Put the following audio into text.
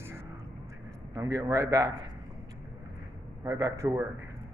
I'm getting right back to work.